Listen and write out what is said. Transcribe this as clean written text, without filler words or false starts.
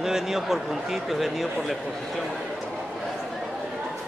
No he venido por puntitos, he venido por la exposición.